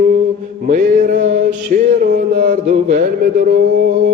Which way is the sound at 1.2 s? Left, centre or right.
Right.